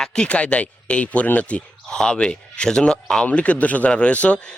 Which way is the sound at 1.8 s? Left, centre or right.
Centre.